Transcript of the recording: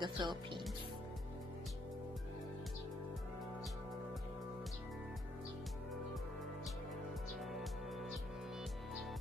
The Philippines.